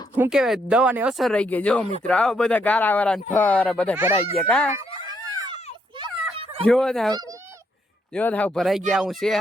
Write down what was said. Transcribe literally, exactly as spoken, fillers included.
શું કહેવાય, દવાની અસર રહી ગઈ. જો મિત્રો, આવો બધા ગારા વાળા ને ફર બધા ભરાઈ ગયા કા. જો થાવ, જો થાવ ભરાઈ ગયા. હું છે.